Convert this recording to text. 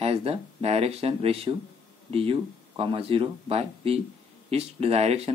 As the direction ratio du comma 0 by v, its direction.